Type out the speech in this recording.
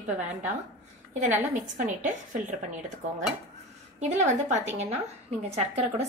இப்போ வேண்டாம். இதை நல்லா மிக்ஸ் பண்ணிவிட்டு ஃபில்டர் பண்ணி எடுத்துக்கோங்க. இதில் வந்து பார்த்தீங்கன்னா நீங்கள் சர்க்கரை கூட